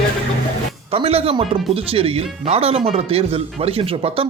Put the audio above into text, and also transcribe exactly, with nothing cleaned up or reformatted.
தமிழகம் மற்றும் புதுச்சேரியில் நாடாளுமன்ற தேர்தல் வருகின்ற பத்தொன்பதாம்.